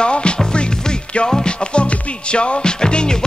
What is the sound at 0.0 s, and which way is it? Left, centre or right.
Music, left.